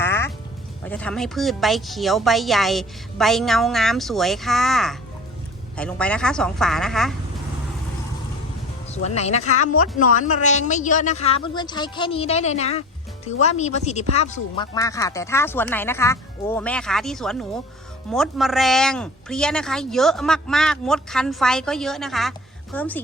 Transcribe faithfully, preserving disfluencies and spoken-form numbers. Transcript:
ก็จะทำให้พืชใบเขียวใบใหญ่ ใบเงางามสวยค่ะ ใส่ลงไปนะคะสองฝานะคะ สวนไหนนะคะ มดหนอนแมลงไม่เยอะนะคะ เพื่อนๆใช้แค่นี้ได้เลยนะ ถือว่ามีประสิทธิภาพสูงมากๆค่ะ แต่ถ้าสวนไหนนะคะ โอ้แม่ขาที่สวนหนู มดแมลงเพลี้ยนะคะ เยอะมากๆ มดคันไฟก็เยอะนะคะ เพิ่มสิ่ง